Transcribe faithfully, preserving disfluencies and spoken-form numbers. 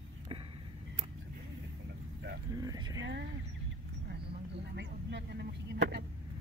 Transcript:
Ano man doon na may ugnat na mo sige magkat.